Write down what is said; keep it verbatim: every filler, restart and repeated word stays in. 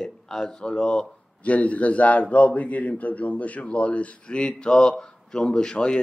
از حالا جلیقه زردا بگیریم تا جنبش وال استریت تا جنبش های.